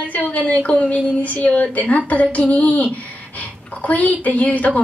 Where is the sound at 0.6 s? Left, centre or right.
Left.